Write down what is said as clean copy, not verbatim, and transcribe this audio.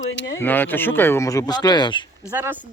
Nie? No ale to szukaj, bo może posklejasz. Zaraz.